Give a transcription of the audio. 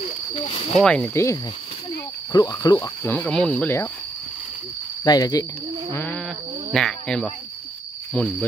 ค่อยนี่ติ คลวกคลวก เดี๋ยวมันก็มุ่นไปแล้ว ได้แล้วจิ น่ะ เห็นบ่ มุ่นไป